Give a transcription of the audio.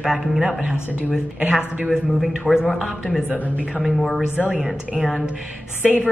Backing it up. It has to do with moving towards more optimism and becoming more resilient and savoring.